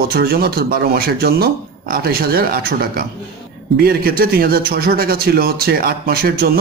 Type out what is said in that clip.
বছরের জন্য অর্থাৎ 12 মাসের জন্য 28,800 টাকা। বিয়ের ক্ষেত্রে 3,600 টাকা ছিল হচ্ছে 8 মাসের জন্য।